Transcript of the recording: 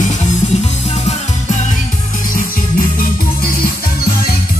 An tulo nga barangay, sidsid hiton bukid it Danglay.